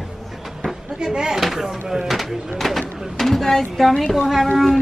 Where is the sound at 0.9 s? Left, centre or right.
Right.